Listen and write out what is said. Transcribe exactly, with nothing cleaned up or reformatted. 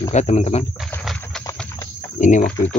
Juga teman-teman. Ini waktu itu.